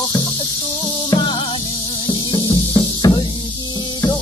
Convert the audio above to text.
하도 많으니.